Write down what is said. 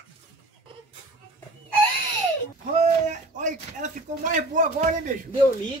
Olha, ela ficou mais boa agora, hein, bicho? Deu liga.